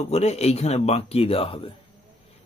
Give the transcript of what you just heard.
করে এইখানে বাঁকিয়ে দেওয়া হবে।